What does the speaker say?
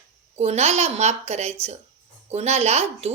कोणाला माफ करायचं, कोणाला दूर.